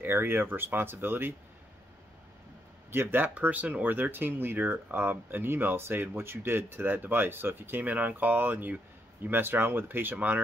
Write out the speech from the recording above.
Area of responsibility. Give that person or their team leader an email saying what you did to that device. So if you came in on call and you messed around with the patient monitor.